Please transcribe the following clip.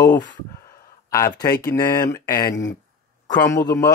I've taken them and crumbled them up.